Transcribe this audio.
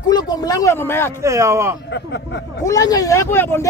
Kule kwa mlango ya mama yake. Hawa. Kula nyanya yako ya bonde.